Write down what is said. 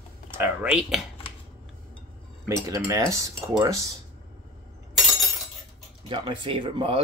All right. Making a mess, of course. Got my favorite mug.